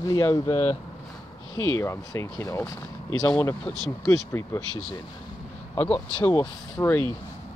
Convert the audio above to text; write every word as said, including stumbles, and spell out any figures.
Over here I'm thinking of is I want to put some gooseberry bushes in. I got two or three.